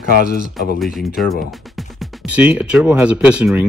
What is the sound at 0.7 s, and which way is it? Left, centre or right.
Speech, centre.